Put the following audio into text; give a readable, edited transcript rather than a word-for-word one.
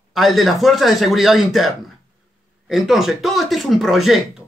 al de las Fuerzas de Seguridad Interna. Entonces, todo este es un proyecto.